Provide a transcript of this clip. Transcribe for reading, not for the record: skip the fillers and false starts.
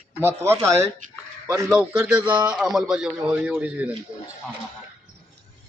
महत्त्वाचा आहे, पण लवकर त्याचा अंमलबजावणी व्हावी एवढीच विनंती आहे. हां हां हां.